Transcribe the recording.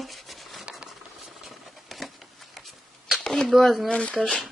I była z nią też.